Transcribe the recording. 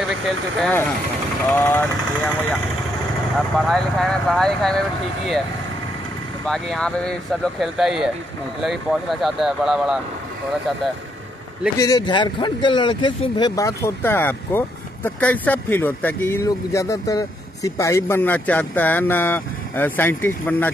भी खेल चुके हैं और ये हम अब पढ़ाई लिखाई में भी ठीक ही है। तो बाकी यहाँ पे भी सब लोग खेलता ही है, मतलब कि पहुँचना चाहता है, बड़ा बड़ा होना चाहता है। लेकिन ये झारखंड के लड़के से भी बात होता है आपको तो कैसा फील होता है कि ये लोग ज़्यादातर सिपाही बनना चाहता है ना साइंटिस्ट बनना?